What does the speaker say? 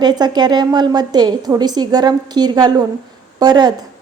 कॅरेमलमध्ये थोडीशी गरम खीर घालून परत.